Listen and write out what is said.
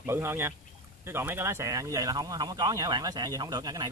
Bự hơn nha. Chứ còn mấy cái lá xè như vậy là không có nha các bạn, lá xè gì không được nha. Cái này.